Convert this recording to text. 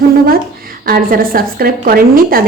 ধন্যবাদ। আর যারা সাবস্ক্রাইব করেননি তাদের